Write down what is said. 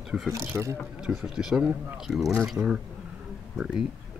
257, 257. See the winners there. Number 8.